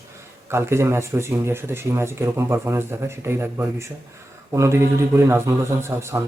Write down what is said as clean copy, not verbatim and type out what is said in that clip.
কালকে যে ম্যাচ রয়েছে ইন্ডিয়ার সাথে, সেই ম্যাচে কীরকম পারফরমেন্স দেখায় সেটাই দেখবার বিষয়। অন্যদিকে যদি বলি, নাজমুল হাসান।